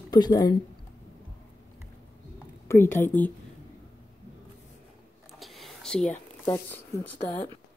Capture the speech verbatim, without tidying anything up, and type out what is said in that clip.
Push that in pretty tightly. So yeah, that's, that's that.